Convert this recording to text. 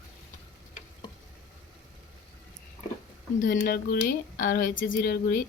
ধনিয়ার গুঁড়ি আর হয়েছে জিরার গুঁড়ি।